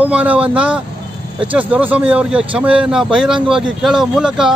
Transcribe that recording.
ಅವಮಾನವನ್ನು ಎಚ್.ಎಸ್. ದೊರೆಸ್ವಾಮಿ ಅವರಿಗೆ ಕ್ಷಮೆಯನ್ನು ಬಹಿರಂಗವಾಗಿ ಕೇಳುವ ಮೂಲಕ.